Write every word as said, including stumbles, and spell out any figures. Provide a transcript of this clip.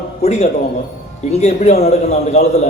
கொடி காட்டுவாங்க. இங்கே எப்படி அவன் நடக்கணும் அந்த காலத்தில்.